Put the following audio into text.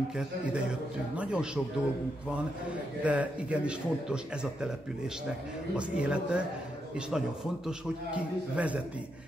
Ide jöttünk. Nagyon sok dolgunk van, de igenis fontos ez a településnek az élete, és nagyon fontos, hogy ki vezeti.